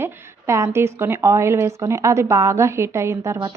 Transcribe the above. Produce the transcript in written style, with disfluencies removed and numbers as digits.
Pan తీసుకొని oil వేసుకొని అది బాగా హీట్ అయిన తర్వాత.